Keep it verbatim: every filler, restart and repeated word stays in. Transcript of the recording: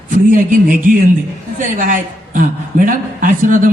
ಫ್ರೀಯಾಗಿ ನೆಗಿ ಅಂದೆ. ಸರಿ ಬಾ, ಆಯ್ತು. ಹಾ ಮೇಡಮ್, ಆಶೀರ್ವಾದ.